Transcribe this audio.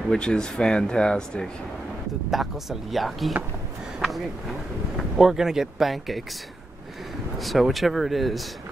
Which is fantastic. The tacos al yaqui. Or gonna get pancakes. So whichever it is.